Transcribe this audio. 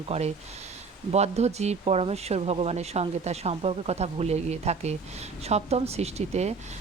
করে। বদ্ধ জীব পরমেশ্বর ভগবানের সঙ্গে তার সম্পর্কের কথা ভুলে গিয়ে থাকে। সপ্তম সৃষ্টিতে।